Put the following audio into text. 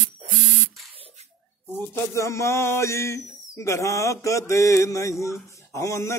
पूत जमाई घरां कदे नहीं हवन।